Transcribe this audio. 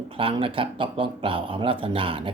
ครั้งนะครับต้องกล่าวอาราธนานะ